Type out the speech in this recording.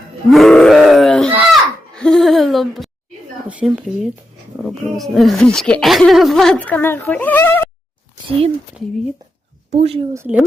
Лампа. Усім привіт. Роблю невеличке. Батька нахуй. Всім привіт. Божі Василь.